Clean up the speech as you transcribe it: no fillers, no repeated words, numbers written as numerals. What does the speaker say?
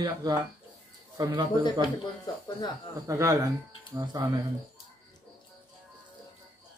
Sa kanila, pero pag Buti pa si Bunso ko na. Katagalan, nasanay kami.